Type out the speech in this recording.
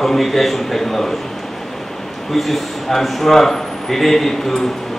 Communication technology, which is, I'm sure, related to